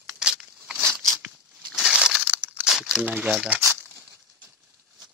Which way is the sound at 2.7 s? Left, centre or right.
Centre.